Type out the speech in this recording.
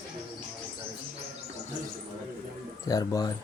ત્યારબાદ.